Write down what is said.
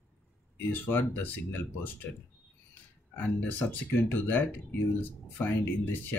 Is what the signal posted. And subsequent to that, you will find in this